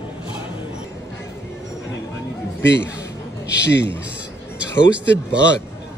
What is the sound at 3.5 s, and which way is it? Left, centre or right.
Speech, left.